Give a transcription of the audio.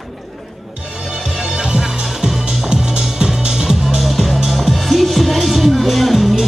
Die Studenten der